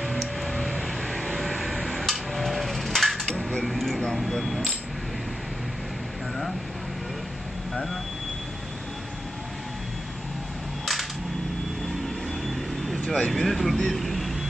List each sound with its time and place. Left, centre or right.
0.0 s vehicle: centre
3.3 s dishes: centre
3.6 s a sound: centre
7.7 s vehicle: centre
13.1 s vehicle: centre